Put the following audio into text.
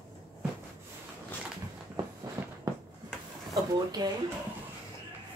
A board game.